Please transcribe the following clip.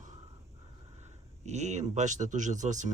І бачите, тут вже зовсім.